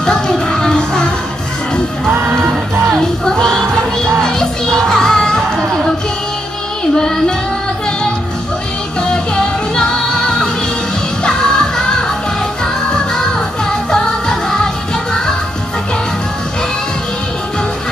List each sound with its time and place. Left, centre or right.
0.0 s music: centre
2.1 s music: right
3.0 s music: centre
6.8 s child singing: centre
9.0 s music: centre